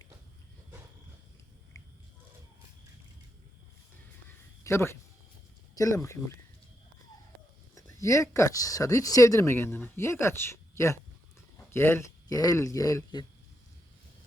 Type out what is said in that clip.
Gel bakayım. Gel lan bakayım buraya. Ye kaç. Hadi hiç sevdirme kendini. Ye kaç. Gel. Gel. Gel. Gel. Gel.